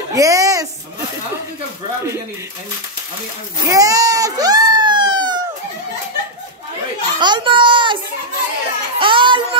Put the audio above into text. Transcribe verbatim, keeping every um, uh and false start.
Yes! I'm not, I don't think I'm grabbing any, any I mean, I'm Yes! Woo! Wait. Almost! Almost!